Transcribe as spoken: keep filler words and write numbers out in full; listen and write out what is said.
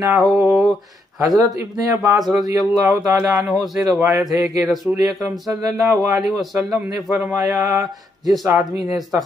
ना हो। हज़रत इब्ने अब्बास रज़ी अल्लाह तआला अन्हु से रवायत है कि रसूल अकरम सल्लल्लाहु अलैहि वसल्लम ने फरमाया, जिस आदमी ने।